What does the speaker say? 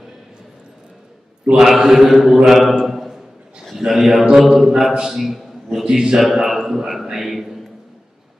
Doakeun urang dina riyadhatun nafsi mujizat Al-Qur'an ayeuna.